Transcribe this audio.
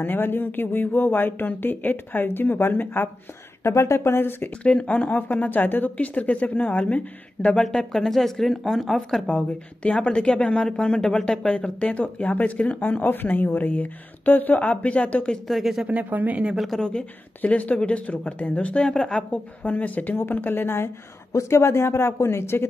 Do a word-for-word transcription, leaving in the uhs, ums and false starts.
बताने वाली हूँ कि Vivo Y twenty eight five G mobile में आप डबल टैप करने से screen on off करना चाहते हो तो किस तरीके से अपने मोबाइल में डबल टैप करने से screen on off कर पाओगे। तो यहाँ पर देखिए, अभी हमारे फोन में डबल टैप करते हैं तो यहाँ पर screen on off नहीं हो रही है। तो दोस्तों आप भी चाहते हो किस तरीके से अपने फ़ोन में इनेबल करोगे, तो चलिए दोस्तों वीडियो शुरू करते हैं। दोस्तों यहाँ पर आपको फ़ोन में सेटिंग ओपन कर लेना है। उसके बाद यहाँ पर आपको नीचे की